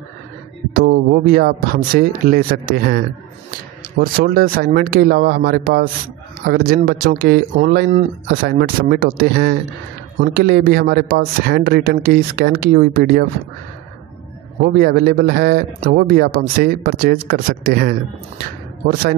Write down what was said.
तो वो भी आप हमसे ले सकते हैं। और सोल्ड असाइनमेंट के अलावा हमारे पास अगर जिन बच्चों के online assignment submit होते हैं उनके लिए भी हमारे पास हैंड रिटन की स्कैन की हुई PDF वो भी अवेलेबल है, वो भी आप हमसे परचेज कर सकते हैं। और।